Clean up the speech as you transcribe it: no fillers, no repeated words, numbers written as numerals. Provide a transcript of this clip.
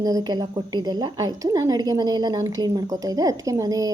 ತಿನ್ನೋದಕ್ಕೆಲ್ಲ ಕೊಟ್ಟಿದ್ದೆಲ್ಲ ಆಯಿತು. ನಾನು ಅಡುಗೆ ಮನೆಯೆಲ್ಲ ನಾನು ಕ್ಲೀನ್ ಮಾಡ್ಕೋತಾ ಇದ್ದೆ. ಅದಕ್ಕೆ ಮನೆ.